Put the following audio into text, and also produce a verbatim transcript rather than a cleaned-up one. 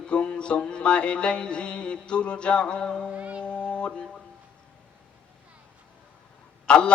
সুম্মা ইলাইহি তুরজাউন। আল্লাহ।